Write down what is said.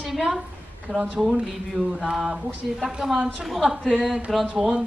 하시면 그런 좋은 리뷰나 혹시 따끔한 충고 같은 그런 조언.